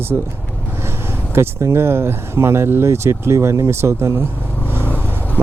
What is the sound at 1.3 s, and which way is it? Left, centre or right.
Speech, right.